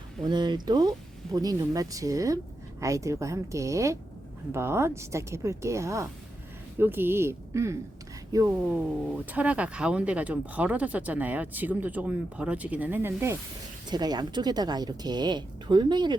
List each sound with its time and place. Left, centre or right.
0.2 s speech: centre